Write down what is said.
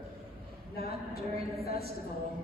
Not during the festival.